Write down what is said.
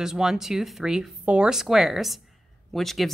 There's 1, 2, 3, 4 squares, which gives